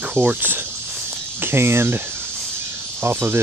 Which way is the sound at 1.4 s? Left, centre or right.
Right.